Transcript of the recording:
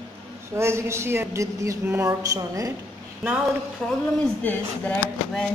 So as you can see, I did these marks on it. Now the problem is this, that when